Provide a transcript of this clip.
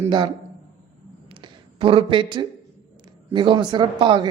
இருந்தார். பொறுப்பேற்று மிகவும் சிறப்பாக.